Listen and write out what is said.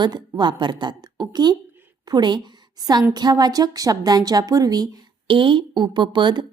वापरतात. ओके. पुढे, संख्यावाचक शब्दांच्या पूर्वी ए उपपद.